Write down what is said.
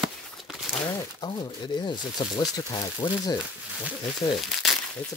All right. Oh, it is. It's a blister pack. What is it? What is it? It's a